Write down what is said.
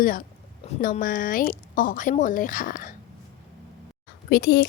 ลือกหน่อไม้ออกให้หมดเลยค่ะ วิธี